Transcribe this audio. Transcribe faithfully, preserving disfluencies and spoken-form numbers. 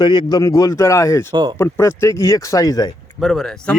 तर एकदम गोल तर आहेच, हो. पण प्रत्येक एक साईज आहे. बरोबर आहे.